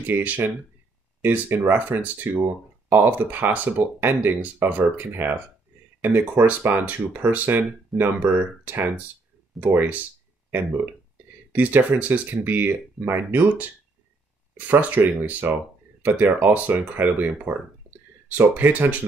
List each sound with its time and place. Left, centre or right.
0.0 s speech: right
11.5 s speech: right
14.7 s speech: right